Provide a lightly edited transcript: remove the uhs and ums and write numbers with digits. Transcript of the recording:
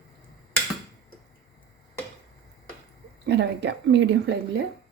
ഇങ്ങനെ വയ്ക്കാം മീഡിയം ഫ്ലെയിമിൽ.